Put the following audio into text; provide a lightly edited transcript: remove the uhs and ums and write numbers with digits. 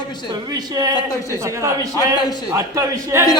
2600, 2700, 2800.